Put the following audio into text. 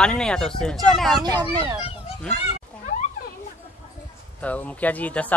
पानी नहीं आता उससे? नहीं आता। तो मुखिया जी 10 साल।